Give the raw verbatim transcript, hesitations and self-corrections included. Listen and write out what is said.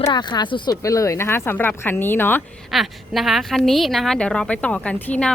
ราคาสุดๆไปเลยนะคะสำหรับคันนี้เนาะอ่ะนะคะคันนี้นะคะ เดี๋ยวเราไปต่อกันที่หน้า